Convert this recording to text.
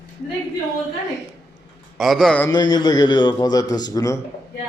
Nereye gidiyorsun organik? Ada annen de geliyor pazartesi günü. Ya.